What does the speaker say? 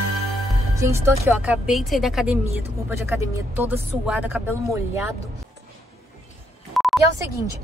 Gente, tô aqui, ó, acabei de sair da academia, tô com roupa de academia toda suada, cabelo molhado. E é o seguinte,